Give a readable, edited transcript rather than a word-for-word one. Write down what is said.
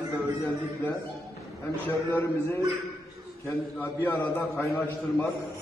Özellikle hemşerilerimizi bir arada kaynaştırmak.